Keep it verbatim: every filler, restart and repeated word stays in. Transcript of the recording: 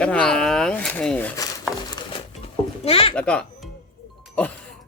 กระถางนี่ นะ แล้วก็